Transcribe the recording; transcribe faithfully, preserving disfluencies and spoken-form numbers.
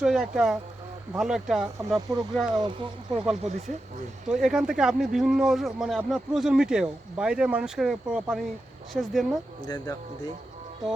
একটা ভালো একটা আমরা প্রোগ্রাম প্রকল্প দিছি। তো এখান থেকে আপনি বিভিন্ন মানে আপনার প্রয়োজন মিটেও বাইরে মানুষকে প- পানি সেচ দেন না? দিই। তো।